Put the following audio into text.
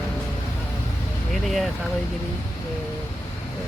ஏனைய சாவகச்சேரி.